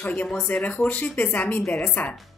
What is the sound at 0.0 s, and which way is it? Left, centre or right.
A woman's voice, left.